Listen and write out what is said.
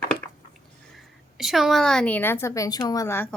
ช่วงเวลานี้น่าจะเป็นช่วงเวลาของ